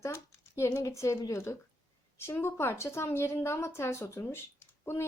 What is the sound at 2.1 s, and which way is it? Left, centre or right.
A woman's voice, left.